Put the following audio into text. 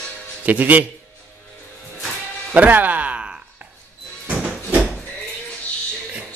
Ti, ti, ti. Brava!